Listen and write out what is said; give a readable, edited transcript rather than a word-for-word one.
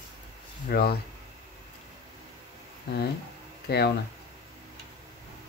Rồi. Đấy, keo này.